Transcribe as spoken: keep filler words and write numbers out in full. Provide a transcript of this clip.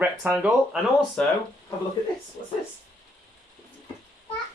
Rectangle, and also, have a look at this. What's this?